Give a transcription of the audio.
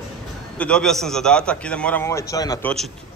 Dobio sam zadatak, idem, moram ovaj čaj natočit.